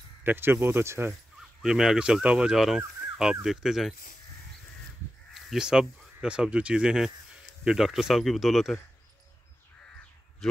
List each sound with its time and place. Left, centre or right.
0.2 s speech: right
1.6 s speech: centre
2.5 s speech: centre
5.3 s speech: centre
10.4 s a man's voice: centre